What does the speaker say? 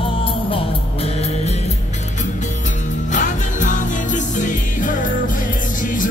Long way. I've been longing to see her when she's